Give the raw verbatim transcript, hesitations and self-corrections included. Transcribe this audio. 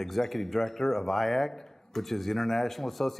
Executive Director of I A C T, which is the International Association.